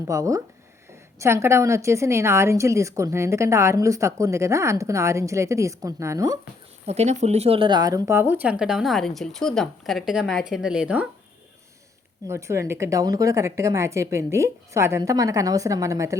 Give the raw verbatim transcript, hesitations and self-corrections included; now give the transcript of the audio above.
పావు. చంక డౌన్ వచ్చేసి నేను ఆరు ఇంచులు తీసుకుంటున్నాను, ఎందుకంటే ఆర్మ్ లూజ్ తక్కువ ఉంది కదా, అందుకని ఆరు ఇంచులు అయితే తీసుకుంటున్నాను. ఓకేనా? ఫుల్ షోల్డర్ ఆరు పావు, చంక డౌన్ ఆరు ఇంచులు. చూద్దాం కరెక్ట్గా మ్యాచ్ అయిందో లేదో. ఇంకోటి చూడండి, ఇక్కడ డౌన్ కూడా కరెక్ట్గా మ్యాచ్ అయిపోయింది. సో అదంతా మనకు అనవసరం, మన మెథడ్.